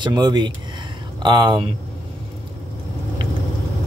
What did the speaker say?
A movie.